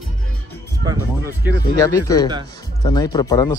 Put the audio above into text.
Para nosotros. ¿Quieres Sí, ya vi que están ahí preparando.